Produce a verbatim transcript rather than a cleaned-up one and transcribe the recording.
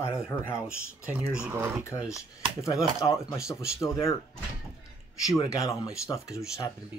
Out of her house ten years ago, because if I left out, if my stuff was still there, she would have got all my stuff, because it just happened to be.